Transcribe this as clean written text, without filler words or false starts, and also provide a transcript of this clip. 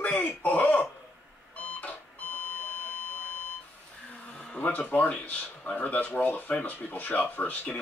Me! Ho-ho! We went to Barney's. I heard that's where all the famous people shop for skinny.